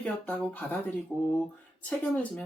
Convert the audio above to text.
이었다고 받아들이고 책임을 지면.